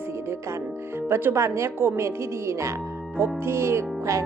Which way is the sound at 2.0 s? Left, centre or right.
Right.